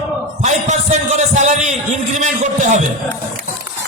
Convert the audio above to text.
5% করে salary increment করতে হবে।